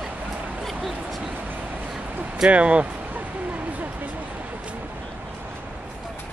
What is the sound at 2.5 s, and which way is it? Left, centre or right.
Speech, right.